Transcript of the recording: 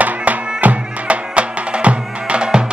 (no speech)